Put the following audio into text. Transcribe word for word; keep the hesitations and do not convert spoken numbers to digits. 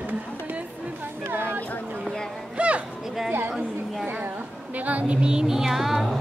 내가 네 언니야. 내가 네 언니야. 내가 네 비니야.